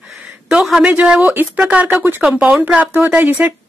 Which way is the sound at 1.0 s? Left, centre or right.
Centre.